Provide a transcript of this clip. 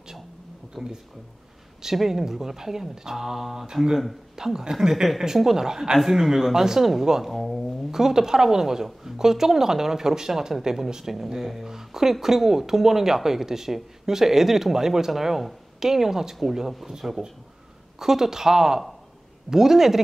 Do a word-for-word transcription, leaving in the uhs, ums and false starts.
그렇죠. 어떤 게 있을까요? 집에 있는 물건을 팔게 하면 되죠. 아, 당근. 당근. 네. 중고나라. 안 쓰는 물건. 안 쓰는 물건. 오. 그것부터 팔아보는 거죠. 음. 그래서 조금 더 간다 그러면 벼룩시장 같은 데 내보낼 수도 있는 거고. 네. 그리, 그리고 돈 버는 게 아까 얘기했듯이 요새 애들이 돈 많이 벌잖아요. 게임 영상 찍고 올려서 벌고. 그렇죠, 그렇죠. 그것도 다 모든 애들이.